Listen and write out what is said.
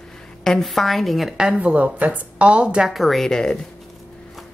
And finding an envelope that's all decorated.